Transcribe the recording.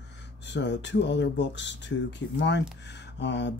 So two other books to keep in mind.